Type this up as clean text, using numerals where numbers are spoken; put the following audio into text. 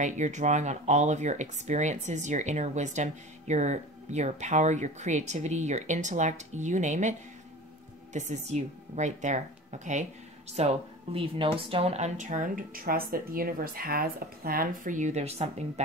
Right? You're drawing on all of your experiences, your inner wisdom, your power, your creativity, your intellect, you name it. This is you right there, okay? So leave no stone unturned. Trust that the universe has a plan for you. There's something better.